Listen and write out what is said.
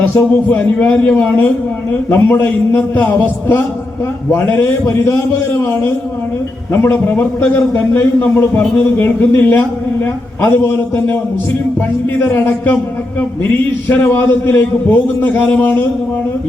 തസവ്വുഫ് അനിവാര്യമാണ്. നമ്മുടെ ഇന്നത്തെ അവസ്ഥ വളരെ പരിതാപകരമാണ്. നമ്മുടെ പ്രവർത്തകർ തന്നെയും നമ്മൾ പറഞ്ഞത് കേൾക്കുന്നില്ല. അതുപോലെ തന്നെ മുസ്ലിം പണ്ഡിതരടക്കം നിരീശ്വരവാദത്തിലേക്ക് പോകുന്ന കാലമാണ്.